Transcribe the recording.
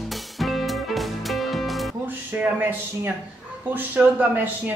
Puxei a mechinha, puxando a mechinha.